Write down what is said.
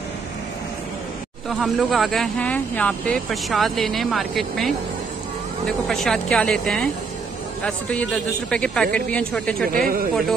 तो हम लोग आ गए हैं यहाँ पे प्रसाद लेने मार्केट में। देखो प्रसाद क्या लेते हैं। ऐसे तो ये 10-10 रुपए के पैकेट भी हैं छोटे छोटे, फोटो।